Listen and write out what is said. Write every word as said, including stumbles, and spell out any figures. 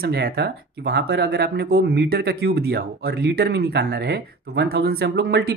समझाया था कि वहाँ पर अगर आपने को मीटर का क्यूब दिया हो और लीटर में निकालना रहे तो वन थाउजेंड से हम लोग मल्टी।